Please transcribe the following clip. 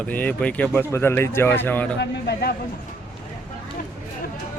એ ભાઈ કે બસ બધા લઈ જ જવા છે અમારા. બધા.